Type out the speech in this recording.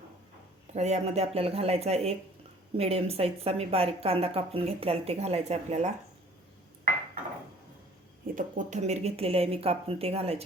तर यामध्ये आपल्याला घालायचा एक मीडियम साईजचा मी बारीक कांदा कापून घेतलेला, ते घालायचं आहे आपल्याला. इथं कोथिंबीर घेतलेली आहे मी कापून, ते घालायचे.